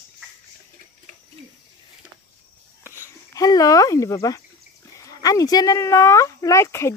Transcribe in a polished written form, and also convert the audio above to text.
Hello, hindi baba. Ani channel no like khai.